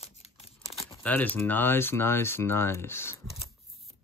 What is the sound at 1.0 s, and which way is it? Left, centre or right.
Speech, centre.